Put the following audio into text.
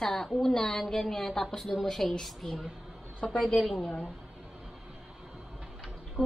Sa unan, ganyan. Tapos doon mo siya i-steam. So, pwede rin yun.